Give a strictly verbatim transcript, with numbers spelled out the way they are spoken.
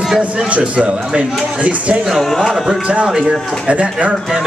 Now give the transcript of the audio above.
Best interest, though. I mean, he's taking a lot of brutality here, and that nerve damage.